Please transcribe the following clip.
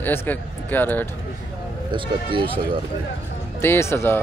इसके क्या रेट? इसका 30,000। 30,000।